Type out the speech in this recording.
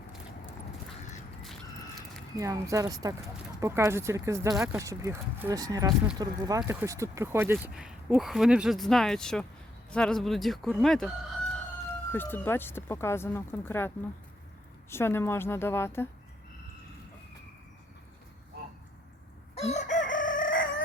Я вам зараз так покажу тільки здалека, щоб їх лишній раз не турбувати. Хоч тут приходять, ух, вони вже знають, що зараз будуть їх кормити. Хоч тут, бачите, показано конкретно, що не можна давати.